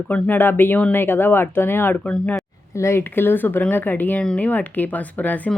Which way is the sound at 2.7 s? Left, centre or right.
Left.